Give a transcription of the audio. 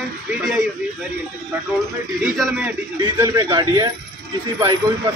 VDI variant. Petrol में, diesel में, diesel में गाड़ी है। किसी भाई को भी।